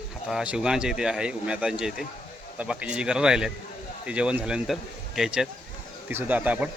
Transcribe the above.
आता शिवगांच्या इथे आहे, उम्यातांच्या इथे. आता बाकीची जी घरं राहिले आहेत ते जेवण झाल्यानंतर घ्यायचे आहेत, तीसुद्धा आता आपण.